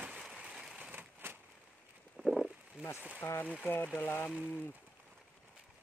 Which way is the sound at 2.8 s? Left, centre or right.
Centre.